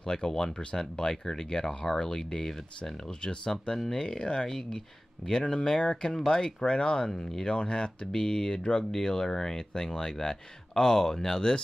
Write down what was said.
like a 1% biker to get a Harley Davidson. It was just something, hey, you get an American bike right on. You don't have to be a drug dealer or anything like that. Oh, now this